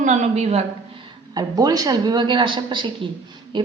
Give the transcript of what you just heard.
অন্যান্য বিভাগ। আর বরিশাল বিভাগের আশেপাশে কি? এই